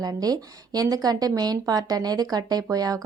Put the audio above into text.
ఎందుకంటే main part అనేది cut అయిపోయే.